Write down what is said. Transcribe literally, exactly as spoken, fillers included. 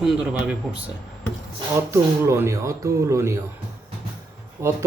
সুন্দরভাবে ফুটছে, অতুলনীয়, অতুলনীয়, অত।